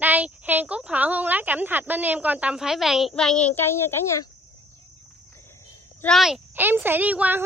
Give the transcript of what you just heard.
Đây, hàng cúc thọ hương lá cẩm thạch bên em còn tầm phải vài ngàn cây nha cả nhà. Rồi, em sẽ đi qua.